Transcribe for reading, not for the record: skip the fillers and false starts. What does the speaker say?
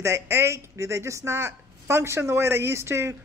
They ache? Do they just not function the way they used to?